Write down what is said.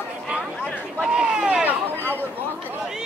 Like the whole hour long.